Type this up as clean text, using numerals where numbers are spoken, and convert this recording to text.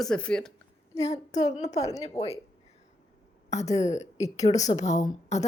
സഫീർ, ഞാൻ തുറന്നു പറഞ്ഞു പോയി. അത് ഇക്കയുടെ സ്വഭാവം.